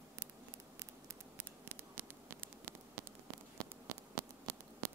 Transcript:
(no speech)